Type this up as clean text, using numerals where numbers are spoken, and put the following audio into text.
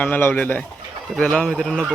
गाणं लावलेलं आहे. तर त्याला मित्रांनो.